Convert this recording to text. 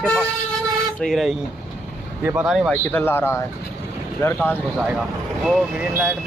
सही रहेगी। ये पता नहीं भाई किधर ला रहा है, इधर कहाँ से घुसाएगा वो ग्रीन लाइट।